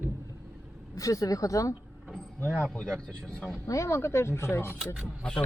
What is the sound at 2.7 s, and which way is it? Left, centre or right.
Speech, centre.